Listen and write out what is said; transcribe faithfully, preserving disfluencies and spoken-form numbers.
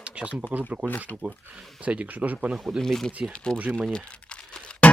Зараз вам покажу прикольну штуку. Це тільки що теж понаходив, медниці пообжимані.